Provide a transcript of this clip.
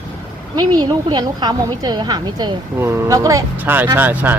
ไม่มีลูกทุเรียนลูกค้ามองไม่เจอหาไม่เจอ เราก็เลย ใช่ใช่ใช่